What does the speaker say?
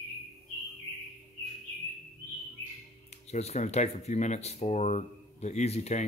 So it's going to take a few minutes for the EasyTang